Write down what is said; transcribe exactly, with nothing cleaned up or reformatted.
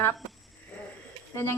ครับ เป็นยัง